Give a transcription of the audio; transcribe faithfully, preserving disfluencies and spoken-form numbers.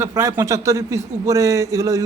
প্রায় পঁচাত্তরের পিস উপরে এগুলো।